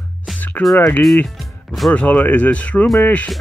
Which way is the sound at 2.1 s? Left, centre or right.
Left.